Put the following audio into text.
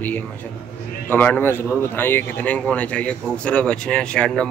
है माशाल्लाह। कमेंट में ज़रूर बताएं ये कितने के होने चाहिए। खूबसूरत बच्चे हैं। Shed number.